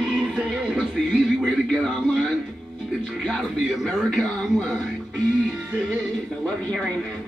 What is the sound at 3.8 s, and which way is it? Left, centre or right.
Speech, centre.